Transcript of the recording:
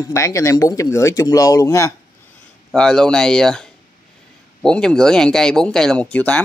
Bán cho anh em 450 chung lô luôn ha. Rồi lô này 450 ngàn cây, 4 cây là 1,8 triệu.